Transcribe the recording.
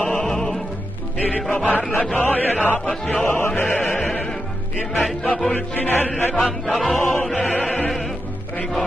Di riprovar la gioia e la passione, in mezzo a Pulcinella e Pantalone.